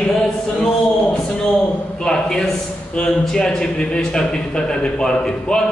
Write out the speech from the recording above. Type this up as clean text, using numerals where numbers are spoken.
Să nu clachez în ceea ce privește activitatea de partid. Cu alte